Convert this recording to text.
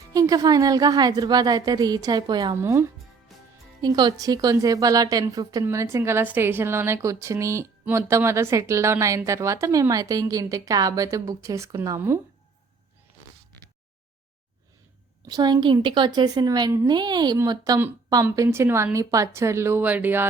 ఇంకా ఫైనల్గా హైదరాబాద్ అయితే రీచ్ అయిపోయాము. ఇంకా వచ్చి కొంతసేపు అలా 10-15 మినిట్స్ ఇంకా అలా స్టేషన్లోనే కూర్చుని మొత్తం అంతా సెటిల్ డౌన్ అయిన తర్వాత మేమైతే ఇంక ఇంటికి క్యాబ్ అయితే బుక్ చేసుకున్నాము. సో ఇంక ఇంటికి వచ్చేసిన వెంటనే మొత్తం పంపించినవన్నీ పచ్చళ్ళు, వడియాలు.